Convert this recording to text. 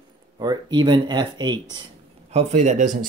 Or even F8. Hopefully that doesn't